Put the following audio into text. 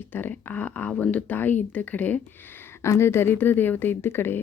ಆ ಒಂದು ತಾಯಿ ಇದ್ದ ಕಡೆ, ಅಂದರೆ ದರಿದ್ರ ದೇವತೆ ಇದ್ದ ಕಡೆ.